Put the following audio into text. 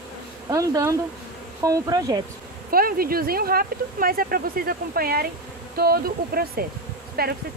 Andando com o projeto. Foi um videozinho rápido, mas é para vocês acompanharem todo o processo. Espero que vocês